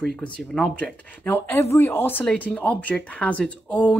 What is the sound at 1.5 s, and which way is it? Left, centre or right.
Speech, left.